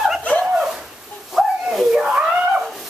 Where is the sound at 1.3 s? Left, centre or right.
Centre.